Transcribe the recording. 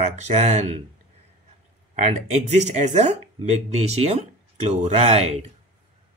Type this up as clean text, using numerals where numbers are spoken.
Fraction and exist as a magnesium chloride.